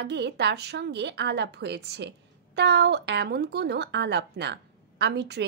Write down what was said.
আগে তার সঙ্গে আলাপ হয়েছে, তাও এমন কোনো আলাপ না। আমি।